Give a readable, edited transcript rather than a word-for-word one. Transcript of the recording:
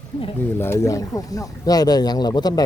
มีหลายอย่าง ครบเนาะ ยายได้หยังล่ะ บ่ทันได้